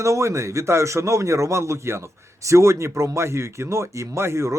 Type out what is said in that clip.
Новини. Вітаю, шановні, Роман Лук'янов. Сьогодні про магію кіно і магію.